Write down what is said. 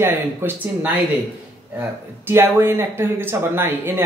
Question নাই রে, TION একটা হয়ে গেছে, আবার নাই, NAI।